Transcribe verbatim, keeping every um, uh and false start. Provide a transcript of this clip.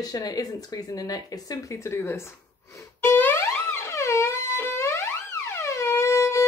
It isn't squeezing the neck, it's simply to do this.